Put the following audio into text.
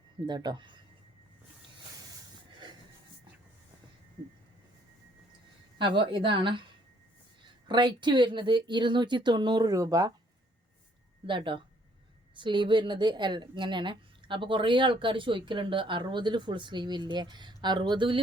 ഇതാട്ടോ. അപ്പോൾ ഇതാണ് റേറ്റ് വരുന്നത് 290 രൂപ. ഇതാട്ടോ സ്ലീവ് വരുന്നത് ഇങ്ങനെയാണ്. അപ്പോൾ കുറേ ആൾക്കാർ ചോദിക്കലുണ്ട് 60-ൽ ഫുൾ സ്ലീവ് ഇല്ലേ, 60-ൽ.